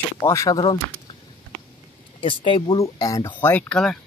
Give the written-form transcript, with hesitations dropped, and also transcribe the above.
অসাধারণ sky blue and white colour.